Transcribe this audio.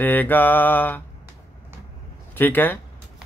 रे गा, ठीक है।